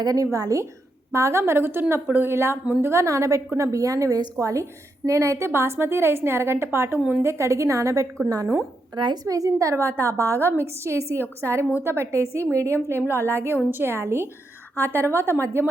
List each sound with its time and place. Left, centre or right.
0.0 s a woman's voice: right
9.2 s a woman's voice: right